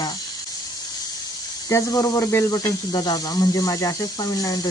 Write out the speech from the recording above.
त्याचबरोबर बेल बटनसुद्धा दाबा, म्हणजे माझ्या अशाच नवीन नवीन.